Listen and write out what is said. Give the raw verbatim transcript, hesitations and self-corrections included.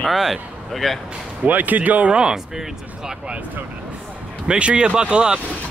All right. Okay. What could go wrong? Experience with clockwise toe nuts. Make sure you buckle up.